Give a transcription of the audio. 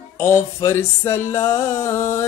آفر سلام.